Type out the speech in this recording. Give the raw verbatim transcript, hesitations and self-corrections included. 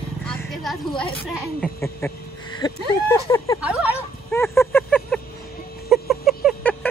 आपके साथ हुआ है प्रैंक. हळू हळू.